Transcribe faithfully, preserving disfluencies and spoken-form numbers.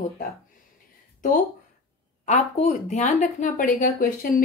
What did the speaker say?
होता। तो आपको ध्यान रखना पड़ेगा क्वेश्चन में।